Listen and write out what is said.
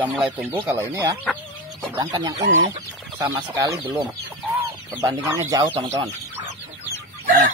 Mulai tumbuh kalau ini ya. Sedangkan yang ini sama sekali belum. Perbandingannya jauh teman-teman. Nah.